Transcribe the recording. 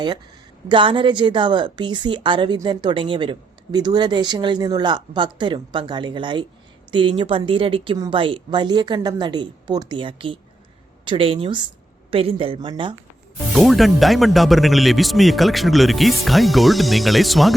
ഗാനരചയിതാവ് PC Aravindan തുടങ്ങിയവരും വിദൂരദേശങ്ങളിൽ നിന്നുള്ള ഭക്തരും പങ്കാളികളായി. തിരിഞ്ഞു പന്തീരടിക്ക് മുമ്പായി വലിയ കണ്ടം നടീൽ പൂർത്തിയാക്കി. Today news, Perinthalmanna. Gold and diamond ആഭരണങ്ങളിലെ വിസ്മയ കളക്ഷനുകൾ ഒരുക്കി സ്കൈ ഗോൾഡ് നിങ്ങളെ സ്വാഗതം.